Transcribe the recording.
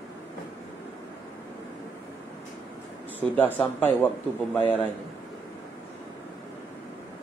Sudah sampai waktu pembayarannya.